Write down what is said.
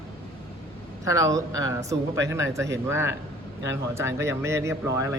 ถ้าเราซูมเข้าไปข้างในจะเห็นว่างานของอาจารย์ก็ยังไม่ได้เรียบร้อยอะไร